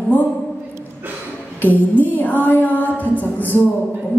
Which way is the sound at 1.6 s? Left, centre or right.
Left.